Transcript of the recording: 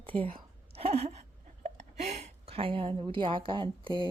같아요. 과연 우리 아가한테.